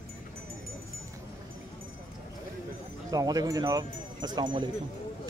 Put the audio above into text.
अस्सलाम वालेकुम जनाब। अस्सलाम वालेकुम।